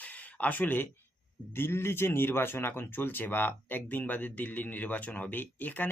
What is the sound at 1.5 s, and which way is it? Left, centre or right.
Speech, left.